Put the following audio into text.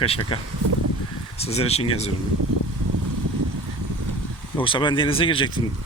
Şaka şaka. Sizler için geziyorum. Yoksa ben denize girecektim.